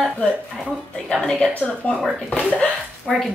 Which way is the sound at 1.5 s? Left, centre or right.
Left.